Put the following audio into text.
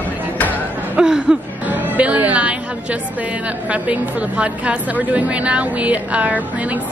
Baylen and I have just been prepping for the podcast that we're doing right now. We are planning